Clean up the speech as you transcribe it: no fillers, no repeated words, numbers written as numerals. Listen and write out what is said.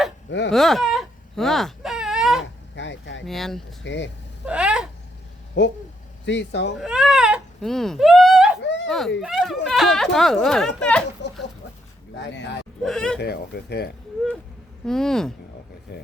เออ เออ เออ ใช่ใช่ แมน โอเค 642 อืมเออเออเออ ได้ได้ ออกแท้ๆออกแท้ อืม ๆออกแท้